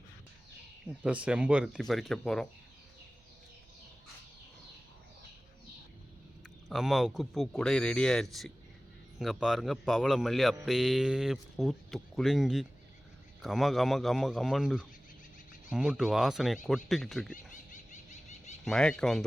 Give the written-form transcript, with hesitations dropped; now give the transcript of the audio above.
இப்போ செம்பருத்தி பறிக்க போகிறோம். அம்மாவுக்கு பூக்கூடை ரெடி ஆயிடுச்சு. இங்கே பாருங்கள், பவளமல்லி அப்படியே பூத்து குலுங்கி கம கம கம கமண்டு அம்முட்டு வாசனையை கொட்டிக்கிட்டு இருக்கு. மயக்கம் வந்து.